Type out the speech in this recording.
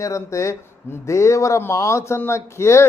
ದೇವರ ಮಾತನ್ನ ಕೇಳಿ.